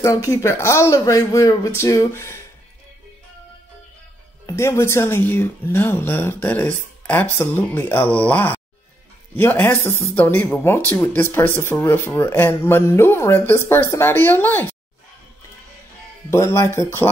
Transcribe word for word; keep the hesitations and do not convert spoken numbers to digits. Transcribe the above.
Gonna keep it all the way real with you. Then we're telling you, no, love, that is absolutely a lie. Your ancestors don't even want you with this person for real, for real, and maneuvering this person out of your life. But like a clock.